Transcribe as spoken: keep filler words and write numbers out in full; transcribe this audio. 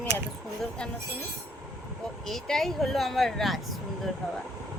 এত সুন্দর কেন তুমি? ও এটাই হলো আমার রাজ, সুন্দর হওয়া।